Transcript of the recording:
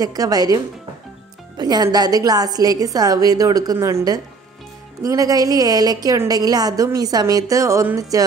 ഒക്കെ വരും. അപ്പം ഞാൻ അത് ഗ്ലാസ്സിലേക്ക് സെർവ് ചെയ്ത് കൊടുക്കുന്നുണ്ട്. നിങ്ങളുടെ കയ്യിൽ ഏലക്ക ഉണ്ടെങ്കിൽ അതും ഈ സമയത്ത് ഒന്ന്